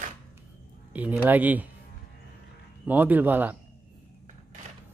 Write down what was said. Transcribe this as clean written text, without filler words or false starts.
Ini lagi mobil balap.